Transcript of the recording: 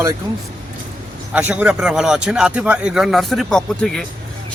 আলাইকুম, আশা করি আপনারা ভালো আছেন। আতিফা এগ্রো নার্সারির পক্ষ থেকে।